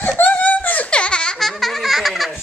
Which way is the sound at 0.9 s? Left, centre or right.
Left.